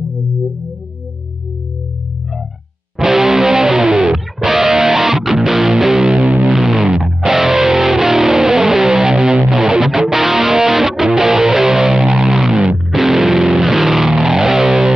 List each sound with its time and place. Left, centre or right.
3.0 s music: centre